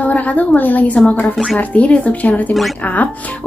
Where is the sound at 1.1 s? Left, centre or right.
Left.